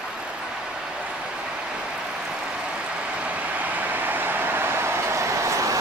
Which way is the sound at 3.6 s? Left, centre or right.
Right.